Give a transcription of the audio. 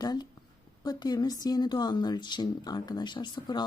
Patiğimiz yeni doğanlar için arkadaşlar 0.